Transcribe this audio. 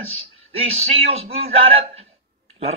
These seals moved right up. Las